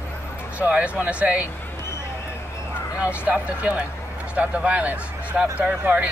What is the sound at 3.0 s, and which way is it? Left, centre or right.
Speech, right.